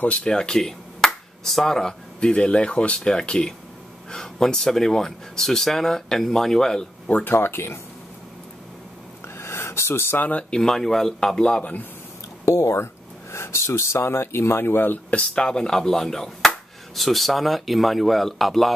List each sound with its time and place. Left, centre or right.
0.0 s speech: centre
2.1 s speech: left
7.6 s speech: left
9.4 s a sound: left
10.5 s speech: centre
12.4 s speech: left
15.0 s speech: left
15.4 s speech: centre